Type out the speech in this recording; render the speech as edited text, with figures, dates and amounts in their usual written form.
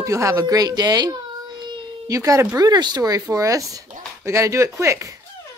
Hope you'll have a great day. You've got a Brooder story for us. We got to do it quick.